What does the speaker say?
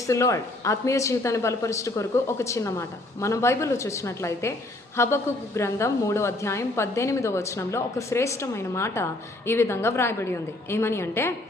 Lord. ఆత్మీయ జీవితాన్ని బలపరచుట కొరకు ఒక చిన్న మాట. మనం బైబిల్లో చూసినట్లయితే హబక్కూకు గ్రంథం 3వ అధ్యాయం 18వ వచనంలో ఒక శ్రేష్టమైన మాట ఈ విధంగా వ్రాయబడి ఉంది. ఏమని అంటే,